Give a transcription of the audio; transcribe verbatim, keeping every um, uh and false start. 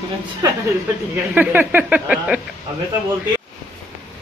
ठीक है, हाँ, हमेशा बोलती है।